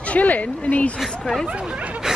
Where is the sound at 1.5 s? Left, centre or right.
Right.